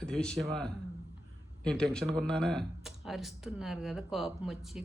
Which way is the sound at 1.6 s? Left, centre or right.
Centre.